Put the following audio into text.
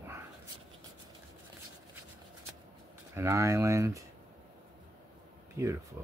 An island. Beautiful.